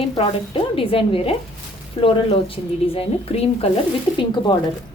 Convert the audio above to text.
Product design వేరే, ఫ్లోరల్లో వచ్చింది design, cream colour with pink border.